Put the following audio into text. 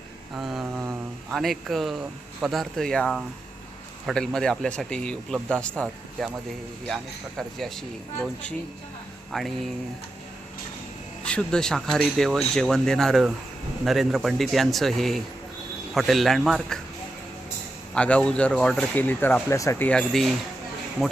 अनेक पदार्थ या हॉटेलमध्ये आपल्यासाठी उपलब्ध असतात. त्यामध्ये ही अनेक प्रकारची अशी लोणची आणि शुद्ध शाकाहारी जेवण देणारं नरेंद्र पंडित यांचं हे हॉटेल लँडमार्क. आगाऊ जर ऑर्डर केली तर आपल्यासाठी अगदी.